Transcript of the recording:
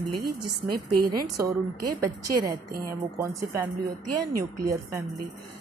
जिसमें पेरेंट्स और उनके बच्चे रहते हैं, वो कौन सी फैमिली होती है? Nuclear family.